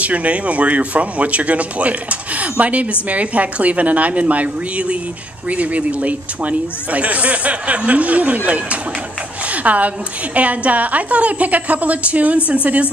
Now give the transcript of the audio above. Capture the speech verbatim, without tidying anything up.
Your name and where you're from, what you're going to play. My name is Mary Pat Cleveland, and I'm in my really, really, really late twenties, like really late twenties. Um, and uh, I thought I'd pick a couple of tunes since it is